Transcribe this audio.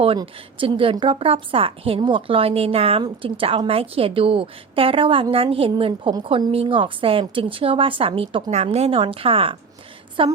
คน จึงเดินรอบๆสระเห็นหมวกลอยในน้ำจึงจะเอาไม้เขี่ยดู แต่ระหว่างนั้นเห็นเหมือนผมคนมีหงอกแซม จึงเชื่อว่าสามีตกน้ำแน่นอนค่ะ